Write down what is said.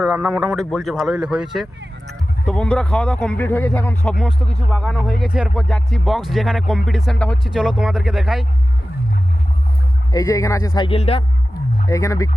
রান্না মোটামুটি বলছে ভালোই হয়েছে। তো বন্ধুরা, খাওয়া দাওয়া কমপ্লিট হয়ে গেছে, এখন সমস্ত কিছু বাগানো হয়ে গেছে। এরপর যাচ্ছি বক্স, যেখানে কম্পিটিশানটা হচ্ছে। চলো তোমাদেরকে দেখাই। এই যে এখানে আছে সাইকেলটা, এখানে।